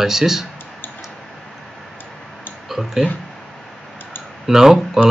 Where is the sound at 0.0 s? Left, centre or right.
Centre.